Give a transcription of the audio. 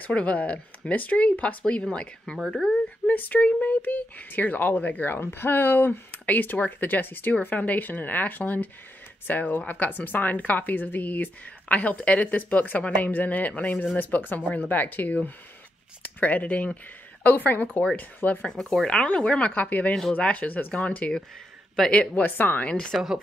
Sort of a mystery, possibly even like murder mystery, maybe. Here's all of Edgar Allan Poe. I used to work at the Jesse Stewart Foundation in Ashland, so I've got some signed copies of these. I helped edit this book, so my name's in it. My name's in this book somewhere in the back too for editing. Oh, Frank McCourt. Love Frank McCourt. I don't know where my copy of Angela's Ashes has gone to, but it was signed, so hopefully